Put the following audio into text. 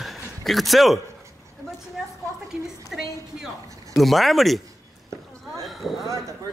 O que aconteceu? Eu bati minhas costas aqui nesse trem aqui, ó. No mármore? Aham.